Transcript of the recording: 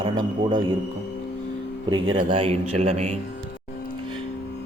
மரணம் கூட இருக்கும். புரிகிறதா என் செல்லமே?